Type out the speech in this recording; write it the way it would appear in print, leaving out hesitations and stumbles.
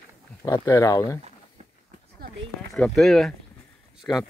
Lateral, né? Escanteio. Escanteio, é? Escanteio.